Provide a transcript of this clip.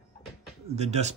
The dust